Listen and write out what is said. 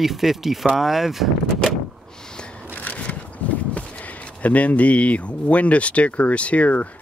355. And then the window sticker is here.